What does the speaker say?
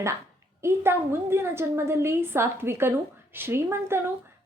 ಈತ ಮುಂದಿನ ಜನ್ಮದಲ್ಲಿ ಸಾತ್ವಿಕನು, ಶ್ರೀಮಂತನು.